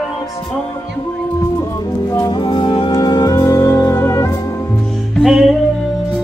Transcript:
Hey.